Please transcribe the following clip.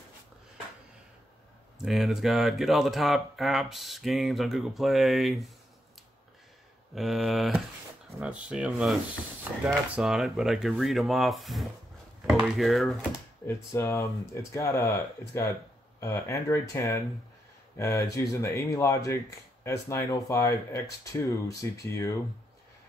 And it's got get all the top apps, games on Google Play. I'm not seeing the stats on it, but I could read them off over here. It's got Android 10. It's using the Amlogic S905X2 CPU.